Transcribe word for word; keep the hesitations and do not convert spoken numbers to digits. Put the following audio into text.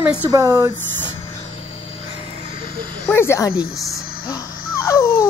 Mister Boats. Where's the undies? Oh.